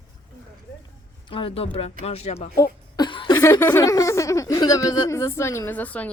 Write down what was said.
Ale dobre, masz dziaba. O. Dobra, zasłonimy, zasłonimy.